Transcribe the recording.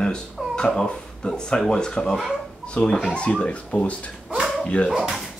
It's cut off, the sidewall is cut off, so you can see the exposed ear.